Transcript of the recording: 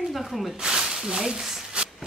That come with legs.